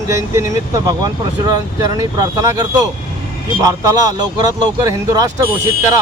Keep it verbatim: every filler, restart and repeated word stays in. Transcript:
जयंतीनिमित्त भगवान परशुरामचरणी प्रार्थना करतो की भारताला लवकरात लवकर हिंदू राष्ट्र घोषित करा.